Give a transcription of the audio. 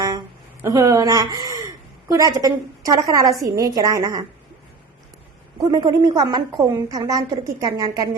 เออนะ คุณอาจจะเป็นชาวลัคนาราศีเมษก็ได้นะคะ คุณเป็นคนที่มีความมั่นคงทางด้านธุรกิจการงานการเงิน